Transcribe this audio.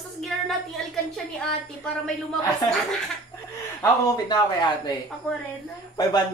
Tapos ginano natin yung alkansya ni ate para may lumabas. Ako kumupit na ako kay ate. Ako rin. 500.